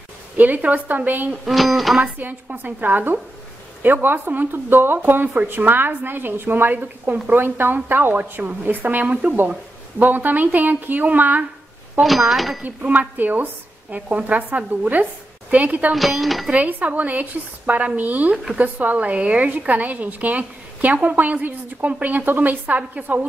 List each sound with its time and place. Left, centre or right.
0.4 s a woman's voice: right
1.5 s speech: centre
2.1 s a woman's voice: right
12.0 s speech: centre
12.6 s a woman's voice: right
15.9 s speech: centre
16.4 s a woman's voice: right
18.3 s speech: centre
18.6 s a woman's voice: right